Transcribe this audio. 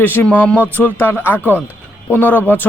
মোহাম্মদ সুলতান আকন্দ 15 বছর।